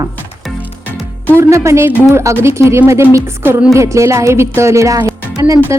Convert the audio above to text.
पूर्णपणे गूळ अगदी खिरीमध्ये मिक्स करून घेतलेला आहे, वितळलेला आहे. त्यानंतर.